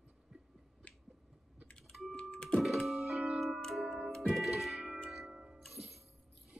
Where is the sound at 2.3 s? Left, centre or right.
Centre.